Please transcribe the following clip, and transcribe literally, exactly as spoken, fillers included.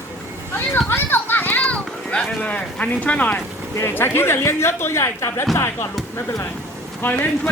เขาจะส่งเขาจะส่งมาแล้ว ได้เลยอันนี้ช่วยหน่อยเดี๋ยวชาคิดอย่าเลี้ยงเยอะตัวใหญ่จับและจ่ายก่อนลูกไม่เป็นไร คอยเล่นช่วย